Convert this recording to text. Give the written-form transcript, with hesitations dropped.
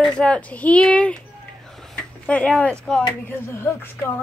Goes out to here, but now it's gone because the hook's gone.